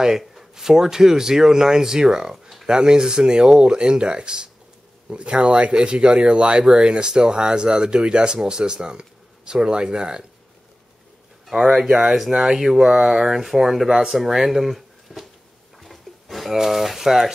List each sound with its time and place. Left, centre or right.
0.2 s speech: centre
11.5 s speech: centre
15.8 s a sound: centre
16.5 s speech: centre